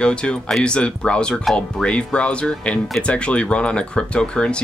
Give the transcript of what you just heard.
Go to. I use a browser called Brave Browser, and it's actually run on a cryptocurrency.